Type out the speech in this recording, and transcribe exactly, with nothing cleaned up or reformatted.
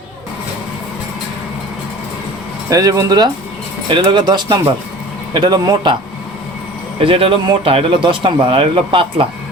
এই যে বন্ধুরা, এটা হলো দশ নাম্বার, এটা হলো মোটা। এই যে এটা হলো মোটা, এটা হলো দশ নাম্বার, আর এটা হলো পাতলা।